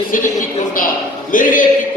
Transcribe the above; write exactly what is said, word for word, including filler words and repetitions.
செதுக்கிக் கொண்டார், மெருகேற்றிக்.